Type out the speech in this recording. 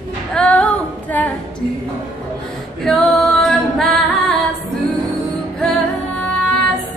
Oh, Daddy, you're my superstar.